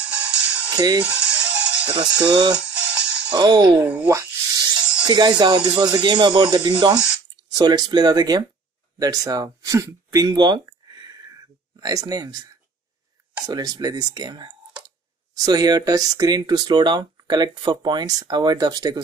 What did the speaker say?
Okay, that was cool. Oh, wow. Okay guys, this was the game about the ding dong. So let's play the other game. That's Ping Pong. Nice names. So let's play this game. So here, touch screen to slow down, collect for points, avoid the obstacles.